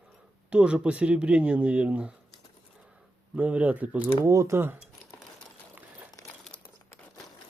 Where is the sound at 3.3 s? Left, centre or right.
Right.